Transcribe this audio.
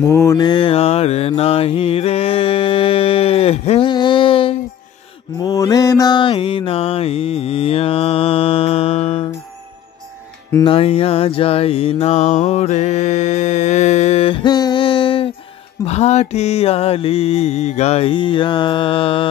মনে আর নাহি রে, মনে নাই নাইয়া, নাইয়া যাই নাও রে ভাটিয়ালি গাইয়া।